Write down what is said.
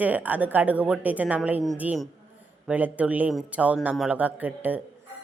അത് കടുക് പൊട്ടിച്ച് നമ്മൾ ഇഞ്ചിയും വെളുത്തുള്ളിയും ചുവന്ന മുളകൊക്കെ ഇട്ട്.